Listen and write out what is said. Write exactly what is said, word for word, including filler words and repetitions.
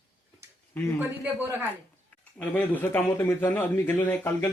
हम्म. कधीले बोरं खाले. आणि म्हणजे दुसरं काम होतं मित्रांनो, आज मी गेलो नाही, काल गेलो.